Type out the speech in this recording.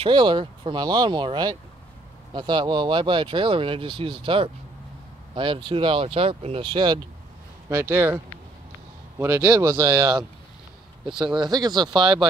Trailer for my lawnmower, right? I thought, well, why buy a trailer when I just use a tarp? I had a $2 tarp in the shed right there. What I did was I think it's a 5 by